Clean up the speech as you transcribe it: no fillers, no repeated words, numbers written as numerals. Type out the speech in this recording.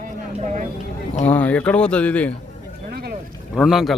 ఎక్కడ పోతుంది ఇది? రెండు అంకాలు.